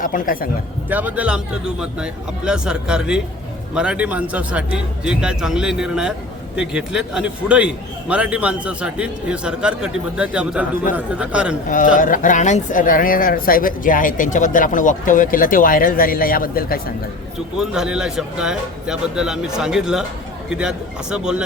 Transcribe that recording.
आपण काय सांगाल? त्याबद्दल आमचं दुमत नाही. आपल्या सरकारने मराठी माणसासाठी जे काय चांगले निर्णय आहेत ते घेतलेत आणि पुढेही मराठी माणसासाठीच हे सरकार कटिबद्ध आहे, त्याबद्दल दुमत असण्याचं कारण नाही. राणे राणे साहेब जे आहेत त्यांच्याबद्दल आपण वक्तव्य केलं, ते व्हायरल झालेलं आहे, याबद्दल काय सांगाल? चुकून झालेला शब्द आहे, त्याबद्दल आम्ही सांगितलं की त्यात असं बोलण्यात.